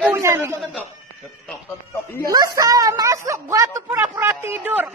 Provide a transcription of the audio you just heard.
Punya nih. Lu salah masuk, gua tuh pura-pura tidur.